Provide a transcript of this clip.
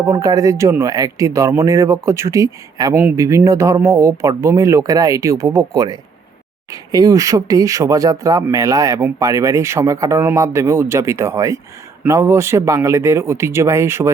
উদযাপনকারীদের জন্য একটি ধর্মনিরপেক্ষ ছুটি এবং বিভিন্ন ধর্ম ও পটভূমির লোকেরা এটি উপভোগ করে। এই উৎসবটি শোভাযাত্রা, মেলা এবং পারিবারিক সময় কাটানোর মাধ্যমে উদযাপিত হয়। নববর্ষে বাঙালিদের ঐতিহ্যবাহী।